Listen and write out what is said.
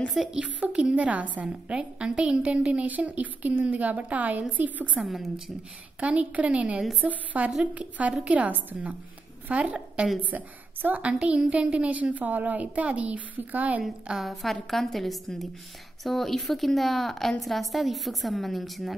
Else if కింద రాశాను, right? అంటే ఇండెంటేషన్ if కింద ఉంది కాబట్టి ఆ ఎల్స్ ఇఫ్కి సంబంధించింది. కానీ ఇక్కడ నేను ఎల్స్ ఫర్కి రాస్తున్నా, for else. So అంటే ఇండెంటేషన్ ఫాలో అయితే అది ఇఫ్కా ఫర్కా అని తెలుస్తుంది. సో if కింద ఎల్స్ రాస్తే అది ఇఫ్కి సంబంధించింది.